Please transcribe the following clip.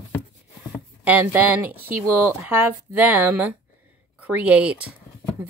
And then he will have them create